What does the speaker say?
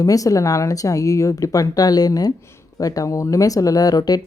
ஒன்றுமே சொல்ல, நான் நினச்சேன் ஐயோ இப்படி பண்ணிட்டாலேன்னு. பட் அவங்க ஒன்றுமே சொல்லலை. ரொட்டேட்.